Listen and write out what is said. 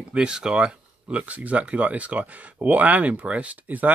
This guy looks exactly like this guy. But what I am impressed is they